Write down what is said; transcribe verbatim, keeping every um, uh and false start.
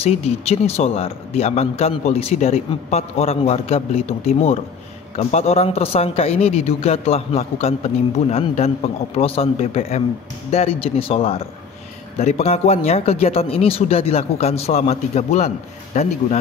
Di jenis solar diamankan polisi dari empat orang warga Belitung Timur. Keempat orang tersangka ini diduga telah melakukan penimbunan dan pengoplosan B B M dari jenis solar. Dari pengakuannya, kegiatan ini sudah dilakukan selama tiga bulan dan digunakan.